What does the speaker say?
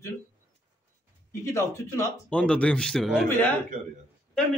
İki dal tütün at. Onu da duymuştum. Evet. O bile Döker yani. Temiz.